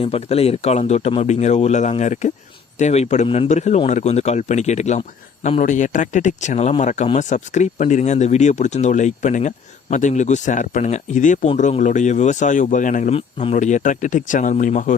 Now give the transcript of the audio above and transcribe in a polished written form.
பக்கத்தில் எருக்காலந்தோட்டம் அப்படிங்கிற ஊரில் தாங்க இருக்குது. தேவைப்படும் நண்பர்கள் ஓனருக்கு வந்து கால் பண்ணி கேட்டுக்கலாம். நம்மளுடைய டிராக்டர்டெக் சேனலை மறக்காமல் சப்ஸ்கிரைப் பண்ணிடுங்க. அந்த வீடியோ பிடிச்சிருந்தா லைக் பண்ணுங்கள், மற்றவங்களுக்கும் ஷேர் பண்ணுங்கள். இதே போன்ற உங்களுடைய விவசாய உபகரணங்களும் நம்மளுடைய Tractor Tech channel மூலியமாக.